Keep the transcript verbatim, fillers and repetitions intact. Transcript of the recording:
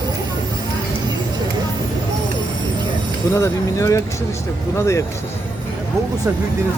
Buna da bir minör yakışır işte. Buna da yakışır. Bu olursa büyük deniz.